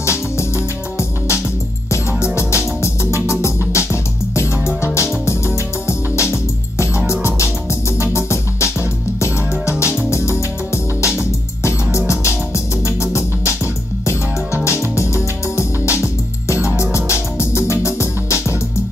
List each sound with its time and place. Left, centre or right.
0.0 s music: left
10.7 s music: left
14.0 s music: left